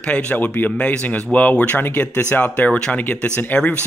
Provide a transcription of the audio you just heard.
page, that would be amazing as well. We're trying to get this out there. We're trying to get this in every